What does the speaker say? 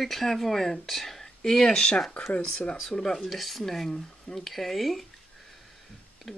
Clairvoyant. Ear chakras, so that's all about listening. Okay. Bit of